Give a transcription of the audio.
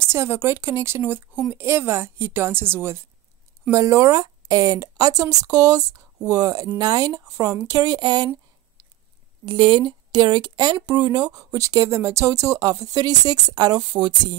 To have a great connection with whomever he dances with. Melora and Autumn scores were 9 from Carrie Ann, Len, Derek and Bruno, which gave them a total of 36 out of 40.